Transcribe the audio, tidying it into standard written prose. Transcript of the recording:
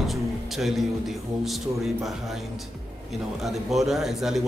To tell you the whole story behind, at the border, exactly.